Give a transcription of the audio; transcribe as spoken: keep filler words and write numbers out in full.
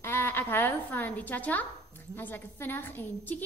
Uh, ek hou van die cha-cha. Hy is lekker vinnig en cheeky.